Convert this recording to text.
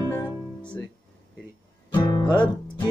यसरी फेरि।